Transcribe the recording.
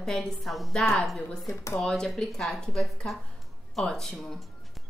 Pele saudável, você pode aplicar que vai ficar ótimo.